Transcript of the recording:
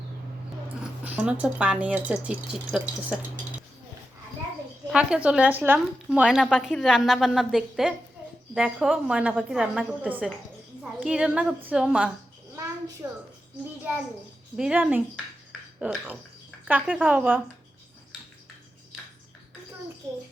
মনে হচ্ছে পানি আছে, চিটচিট করতেছে। ফাঁকে চলে আসলাম ময়না পাখির রান্না বান্না দেখতে। দেখো ময়না পাখি রান্না করতেছে। কি রান্না করতেছে ও মা? মাংস বিরিয়ানি। বিরিয়ানি। তো কাকে খাওয়াবা? তুলকে।